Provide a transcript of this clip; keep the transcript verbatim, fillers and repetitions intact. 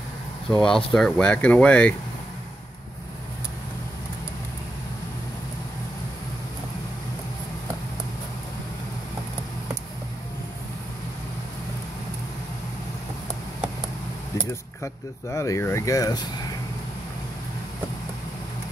So I'll start whacking away. You just cut this out of here, I guess.